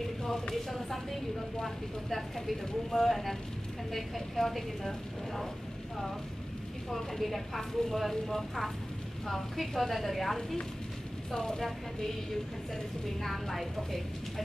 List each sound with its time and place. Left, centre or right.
0.2 s speech: centre
6.9 s speech: centre
11.3 s speech: left
13.2 s a woman's voice: centre